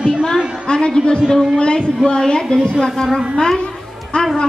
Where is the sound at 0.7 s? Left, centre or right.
Left.